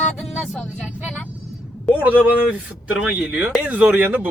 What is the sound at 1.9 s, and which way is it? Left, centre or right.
Speech, centre.